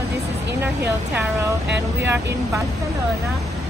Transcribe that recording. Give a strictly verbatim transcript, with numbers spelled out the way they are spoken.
This is Inner Hill Tarot and we are in Barcelona.